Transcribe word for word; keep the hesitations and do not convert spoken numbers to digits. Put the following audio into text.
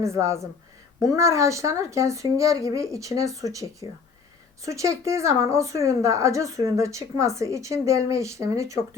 Lazım. Bunlar haşlanırken sünger gibi içine su çekiyor. Su çektiği zaman o suyun da acı suyun da çıkması için delme işlemini çok